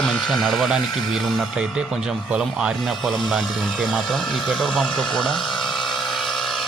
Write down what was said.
మంచిగా నడవడానికి వీలున్నట్లయితే, కొంచెం పొలం ఆరిన పొలం లాంటిది ఉంటే మాత్రం ఈ పెట్రోల్ పంప్తో కూడా.